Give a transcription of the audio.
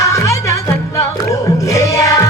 찾아간다.